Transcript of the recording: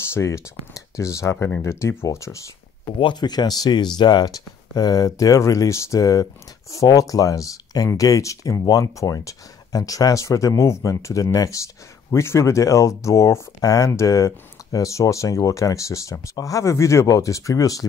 See it. This is happening in the deep waters. What we can see is that they released the fault lines engaged in one point and transfer the movement to the next, which will be the Eldvorf and the Svartsengi volcanic systems. I have a video about this previously.